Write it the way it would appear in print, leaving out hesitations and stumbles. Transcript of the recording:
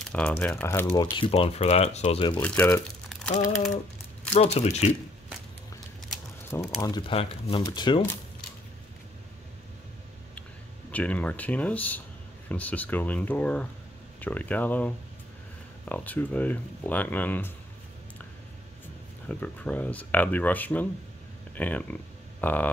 Yeah, I had a little coupon for that, so I was able to get it relatively cheap. So on to pack number 2. JD Martinez, Francisco Lindor, Joey Gallo, Altuve, Blackmon, Edward Perez, Adley Rutschman, and